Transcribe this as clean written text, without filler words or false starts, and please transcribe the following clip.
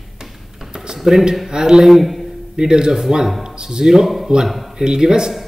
So print airline details of 1. So 0, 1. It will give us